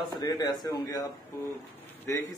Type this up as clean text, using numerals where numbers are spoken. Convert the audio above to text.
Rate ऐसे होंगे आप देख ही।